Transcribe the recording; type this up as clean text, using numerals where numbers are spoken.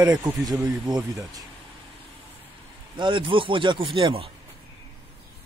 Kupić, żeby ich było widać. No ale dwóch młodziaków nie ma.